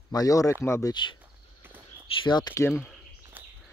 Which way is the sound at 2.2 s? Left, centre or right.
Left.